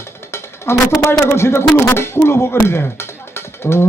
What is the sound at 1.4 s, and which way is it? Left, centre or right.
Speech, left.